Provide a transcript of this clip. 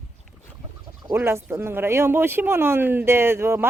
올라서 뜯는 거라. 이거 뭐 심어놓은데 뭐.